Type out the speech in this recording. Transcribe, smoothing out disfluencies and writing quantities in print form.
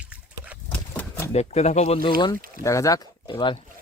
দেখতে থাকো বন্ধুগণ, দেখা যাক এবার।